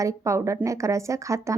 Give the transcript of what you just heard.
बारीक पावडर नाही करायचा आहे, खाताना.